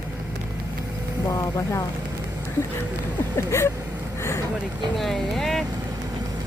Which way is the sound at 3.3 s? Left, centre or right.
Left.